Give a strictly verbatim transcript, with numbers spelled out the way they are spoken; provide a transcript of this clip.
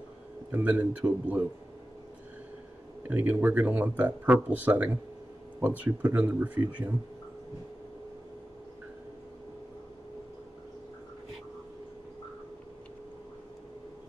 and then into a blue. And again, we're gonna want that purple setting once we put it in the refugium.